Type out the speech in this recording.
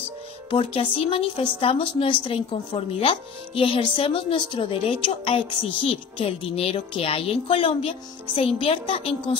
Porque así manifestamos nuestra inconformidad y ejercemos nuestro derecho a exigir que el dinero que hay en Colombia se invierta en